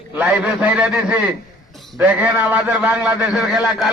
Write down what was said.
লাইভে সাইডা দিছি, দেখেন আমাদের বাংলাদেশের খেলা।